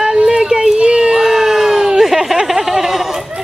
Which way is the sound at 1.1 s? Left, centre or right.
Centre.